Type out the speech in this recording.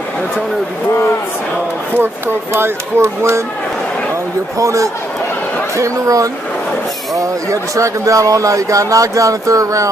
Antonio DuBose, fourth pro fight, fourth win. Your opponent came to run. You had to track him down all night. You got knocked down in the third round.